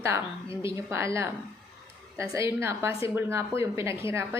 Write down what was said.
Utang, hindi nyo pa alam. Tapos ayun nga, possible nga po yung pinaghirapan.